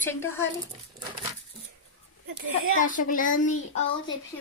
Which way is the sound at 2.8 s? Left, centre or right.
Left.